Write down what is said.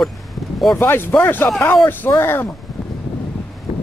Or vice versa, power slam!